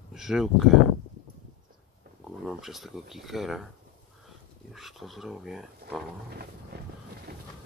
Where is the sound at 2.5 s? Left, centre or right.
Centre.